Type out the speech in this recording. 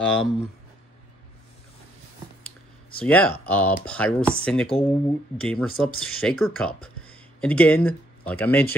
So yeah, Pyrocynical GamerSupps Shaker Cup. And again, like I mentioned,